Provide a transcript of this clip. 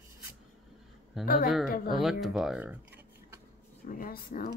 Another Electivire. We got snow.